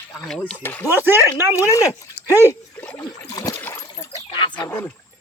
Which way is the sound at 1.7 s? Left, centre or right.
Left.